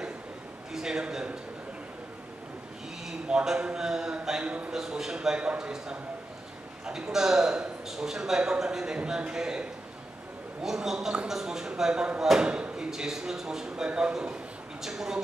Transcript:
తీసేయడం జరుగుతుంది. ఈ మోడర్న్ టైంలో కూడా సోషల్ బైకాట్ చేస్తాము. అది కూడా సోషల్ బైకాట్ అనేది ఎట్లా అంటే ఊరు మొత్తం కూడా సోషల్ బైకాట్ వాళ్ళకి చేస్తున్న సోషల్ బైకాట్ ఇచ్చపూర్వక.